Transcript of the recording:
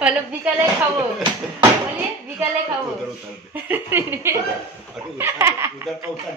বলো বিকালে খাবো, বলি বিকালে খাবো। उधर उतार दे। अरे उधर का उतार।